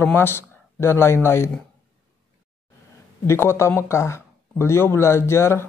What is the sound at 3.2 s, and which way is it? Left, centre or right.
Speech, left.